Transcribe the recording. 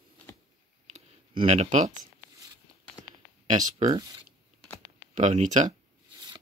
Metapod, Esper, Ponyta.